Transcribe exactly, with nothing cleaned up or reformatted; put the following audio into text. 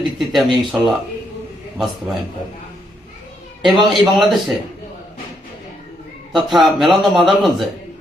ভিত্তিতে আমি ইনশাল্লাহ বাস্তবায়ন করব। এবং এই বাংলাদেশে তথা মেলান্দহ মাদারগঞ্জে।